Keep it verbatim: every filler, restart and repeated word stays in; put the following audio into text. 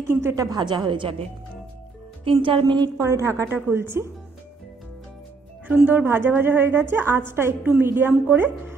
কিন্তু এটা ভাজা হয়ে যাবে। তিন চার মিনিট পরে ঢাকাটা খুলছি। সুন্দর ভাজা ভাজা হয়ে গেছে। আঁচটা একটু মিডিয়াম করে।